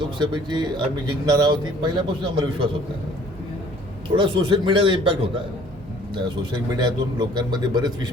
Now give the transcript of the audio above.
लोकसभेची आम्ही जिंकणार आहोत ही पहिल्यापासून आम्हाला विश्वास होता. थोडा सोशल मीडियाचा इम्पॅक्ट होता. सोशल मीडियातून लोकांमध्ये बरेच.